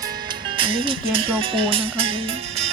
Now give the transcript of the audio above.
อันนี้คือเกมโปรปูนะครับ